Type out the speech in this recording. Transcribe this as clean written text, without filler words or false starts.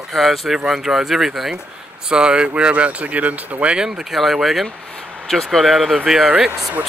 Cars, so everyone drives everything. So we're about to get into the wagon, the Calais wagon. Just got out of the VRX, which